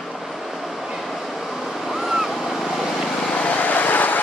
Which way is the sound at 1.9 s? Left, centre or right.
Centre.